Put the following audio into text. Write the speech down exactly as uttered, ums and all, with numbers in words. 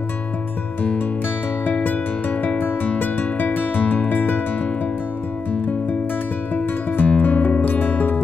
(no speech)